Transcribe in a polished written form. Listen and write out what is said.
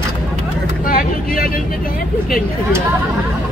Da hat die ja nicht mit der Ecke denken.